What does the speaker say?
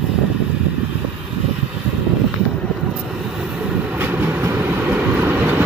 (no speech)